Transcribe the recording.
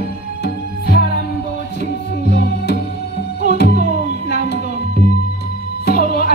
사람도 짐승도 꽃도 나무도 서로.